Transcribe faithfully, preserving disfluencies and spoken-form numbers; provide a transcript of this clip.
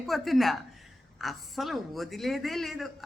అయిపోతున్నా, అస్సలు వదిలేదే లేదు.